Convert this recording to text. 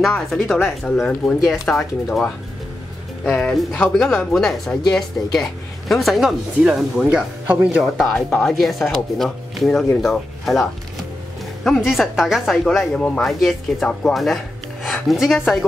嗱，其實呢度咧就兩本 Yes 啦，見唔見到啊？後邊嗰兩本咧就係 Yes 嚟嘅，咁其實應該唔止兩本㗎，後邊仲有大把 Yes 喺後邊咯，見唔見到？見唔見到？係啦。咁唔知實大家細個咧有冇買 Yes 嘅習慣咧？唔知點解細個。